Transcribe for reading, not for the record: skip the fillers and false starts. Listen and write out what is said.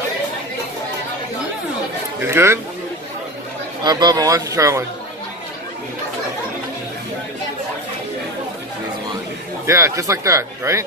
It's good? All right, Bubba, why don't you try one? Yeah, just like that, right?